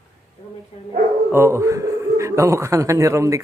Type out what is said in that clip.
Romnick Sarmenta. Oo. Kamukha nga ni Romnick.